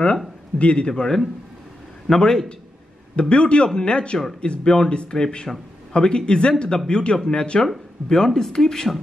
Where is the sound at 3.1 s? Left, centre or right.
Left.